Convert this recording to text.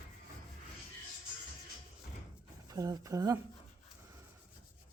Pırıl pırıl.